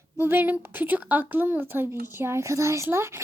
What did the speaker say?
Bu benim küçük aklımla tabii ki arkadaşlar.